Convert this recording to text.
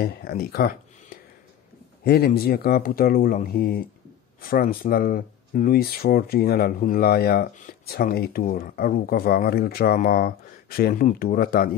A nih kha. He lemziaka putar lo lang hi France lal Louis XIV a lal hun laia chhang ei tur a ruk avanga rilṭama hren hlum tura tan.